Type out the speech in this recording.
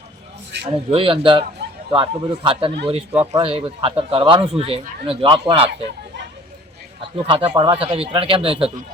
અને જોયું અંદર તો આટલું બધું ખાતરની બોરી સ્ટોક પડે છે, એ બધું ખાતર કરવાનું શું છે? એનો જવાબ કોણ આપશે? આટલું ખાતર પડવા છતાં વિતરણ કેમ નહીં થતું?